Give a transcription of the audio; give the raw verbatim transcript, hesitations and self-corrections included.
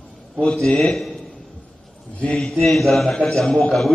Po te vérité ezala na kati ya mboka.